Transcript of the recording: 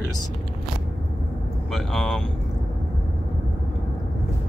But.